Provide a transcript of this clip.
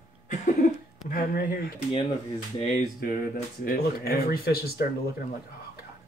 I'm hiding right here. At the end of his days, dude. That's it. Look, every fish is starting to look, and I'm like, oh god.